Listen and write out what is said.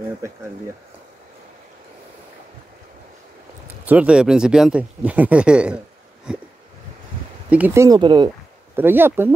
Primera pesca del día. Suerte de principiante. Chiquitingo, pero ya, pues, ¿no?